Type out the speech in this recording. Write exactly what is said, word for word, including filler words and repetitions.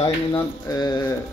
Şahin İnan e,